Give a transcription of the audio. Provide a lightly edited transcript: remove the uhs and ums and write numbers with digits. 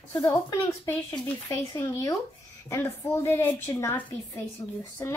So the opening space should be facing you and the folded edge should not be facing you. So